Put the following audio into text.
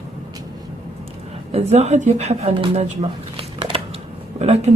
الزاهد يبحث عن النجمة، ولكن.